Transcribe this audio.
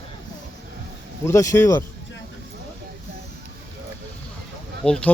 Burada şey var. Olta.